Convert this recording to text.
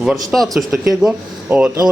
Warsztat, coś takiego. От, але